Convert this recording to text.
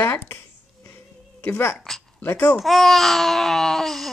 Back. Give back. Let go.